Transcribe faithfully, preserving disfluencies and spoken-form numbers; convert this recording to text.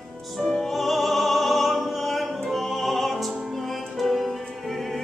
Sonnenatmende.